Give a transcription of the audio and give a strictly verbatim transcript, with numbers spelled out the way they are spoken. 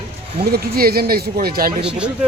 মূলত কী কী agenda issue করে চাইল্ডের উপরে? শিশুদের।